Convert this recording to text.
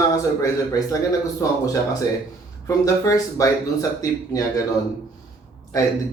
Mga surprise, surprise, talaga nagustuhan ko siya kasi from the first bite, dun sa tip niya, ganon, ay,